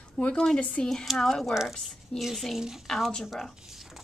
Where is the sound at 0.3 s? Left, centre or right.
Centre.